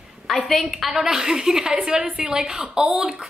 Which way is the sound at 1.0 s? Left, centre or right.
Centre.